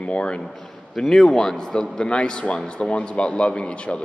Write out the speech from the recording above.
And the new ones, the nice ones, the ones about loving each other.